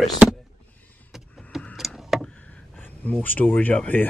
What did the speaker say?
More storage up here.